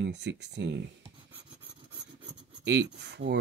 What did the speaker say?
16. 8, 4.